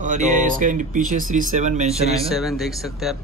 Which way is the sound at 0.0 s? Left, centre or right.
Right.